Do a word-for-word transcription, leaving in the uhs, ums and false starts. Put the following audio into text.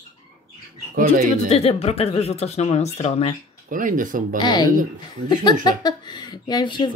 Gdzie ty tutaj ten brokat wyrzucasz na moją stronę? Kolejne są banany. Ej. Gdzieś muszę. Ja już się.